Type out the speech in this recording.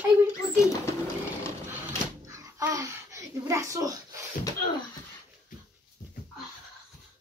Ahí voy por ti. Ah, el brazo. Ah.